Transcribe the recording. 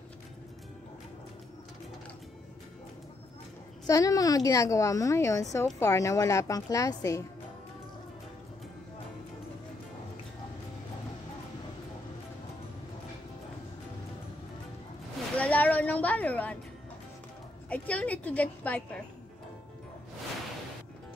So, ano mga ginagawa mo ngayon so far na wala pang klase? Naglalaro ng Valorant. I still need to get Viper.